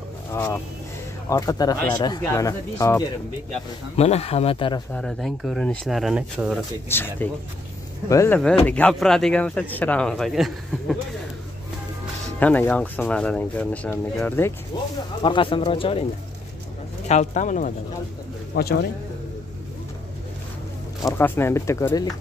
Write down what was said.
Hop. Orqa taraflari mana, hop. Mana hamma taraflaridan ko'rinishlarini ko'rib chiqdik. Bo'ldi, bo'ldi. Gapiradigan bo'lsa tushiramiz aka. Mana yon qismlaridan ko'rinishlarini ko'rdik. Orqasini bir ochib oling. Kalitdami nimada? Ochib oling. Orqasini ham bitta ko'raylik.